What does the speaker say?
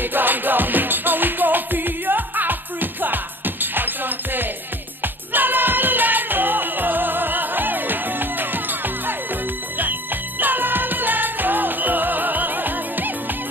Gong gong. And we go be your Africa. Enchanté. La la la la. La la la la.